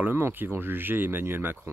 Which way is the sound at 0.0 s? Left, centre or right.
Right.